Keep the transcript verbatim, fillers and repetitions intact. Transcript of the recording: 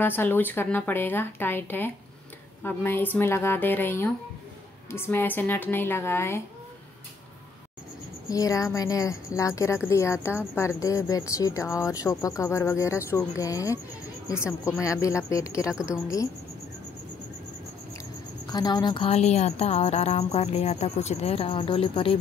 थोड़ा सा लूज करना पड़ेगा, टाइट है। अब मैं इसमें लगा दे रही हूँ, इसमें ऐसे नट नहीं लगा है। ये रहा, मैंने ला के रख दिया था। पर्दे, बेडशीट और सोफा कवर वगैरह सूख गए हैं। ये सबको मैं अभी लपेट के रख दूँगी। खाना वाना खा लिया था और आराम कर लिया था कुछ देर। और डोली परी।